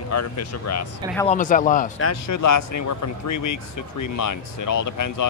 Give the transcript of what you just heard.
artificial grass. And how long does that last? That should last anywhere from 3 weeks to 3 months. It all depends on